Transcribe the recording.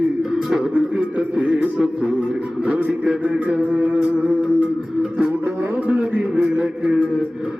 அதுகிட்ட பேச போறேன் மணிக்கணக்கா. தூண்டாமணி விளக்கு.